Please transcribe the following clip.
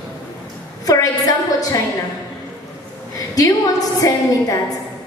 For example, China. Do you want to tell me that